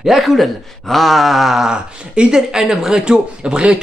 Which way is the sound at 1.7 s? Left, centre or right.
Centre.